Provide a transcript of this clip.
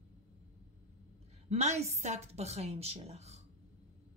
מה השגת בחיים שלך?